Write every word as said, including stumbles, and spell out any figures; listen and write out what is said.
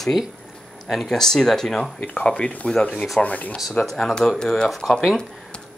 V, and you can see that you know it copied without any formatting. So that's another way of copying.